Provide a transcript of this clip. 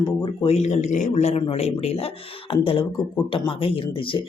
நம்ம ஊர் கோயில்களிலே உள்ளார நுழைய முடியல, அந்தளவுக்கு கூட்டமாக இருந்துச்சு.